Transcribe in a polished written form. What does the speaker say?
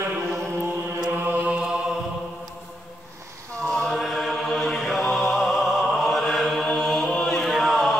Alleluia.